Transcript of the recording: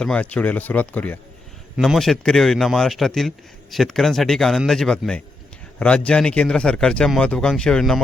तर मग आजच्या व्हिडिओला सुरुवात करूया. नमो शेतकरी योजना महाराष्ट्रातील शेतकऱ्यांसाठी एक आनंदाची बातमी आहे. राज्य आणि केंद्र सरकारच्या महत्त्वाकांक्षी योजना.